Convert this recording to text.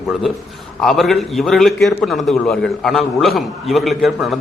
பொழுது அவர்கள் இவர்களுக்கேற்ப நடந்து கொள்வார்கள். ஆனால் உலகம் இவர்களுக்கேற்ப நடந்து